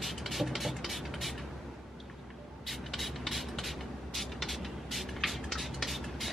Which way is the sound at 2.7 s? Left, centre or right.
Centre.